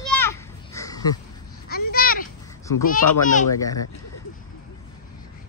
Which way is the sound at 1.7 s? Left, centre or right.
Left.